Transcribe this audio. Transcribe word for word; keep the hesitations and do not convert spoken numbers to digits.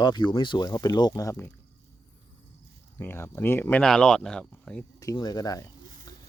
ว่าผิวไม่สวยเพราะเป็นโรคนะครับนี่ นี่ครับ อันนี้ไม่น่ารอดนะครับ อันนี้ทิ้งเลยก็ได้